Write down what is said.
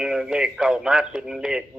เลข 9 มาเป็นเลข